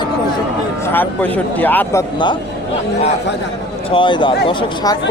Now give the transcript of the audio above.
60-65। 8 দাঁত না? 6 দাঁত। দর্শক, 60।